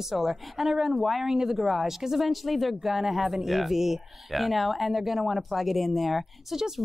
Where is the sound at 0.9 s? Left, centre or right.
Centre.